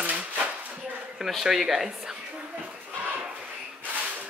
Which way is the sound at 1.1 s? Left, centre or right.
Centre.